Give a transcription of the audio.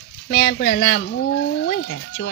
แม่นพุ่นน่ะน้ำอุ้ย แต่ชั่ว